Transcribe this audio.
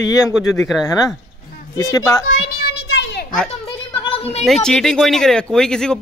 ये हमको जो दिख रहा है ना, इसके पास कोई नहीं होनी चाहिए। हाँ। तुम भी नहीं पकड़ोगे, नहीं, चीटिंग कोई नहीं करेगा, कोई किसी को।